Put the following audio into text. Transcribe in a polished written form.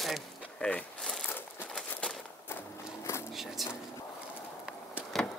Hey. Hey. Shit.